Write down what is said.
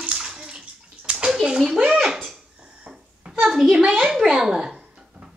You're getting me wet. I have to get my umbrella.